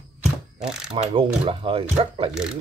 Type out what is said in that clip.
Đó, Magu là hơi rất là dữ.